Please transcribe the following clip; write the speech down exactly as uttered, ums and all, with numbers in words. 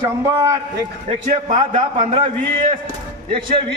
शंभर, एक एकशे पाच, दहा, पंधरा, वीस, एकशे वीस.